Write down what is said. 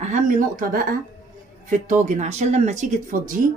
اهم نقطة بقى في الطاجن عشان لما تيجي تفضيه.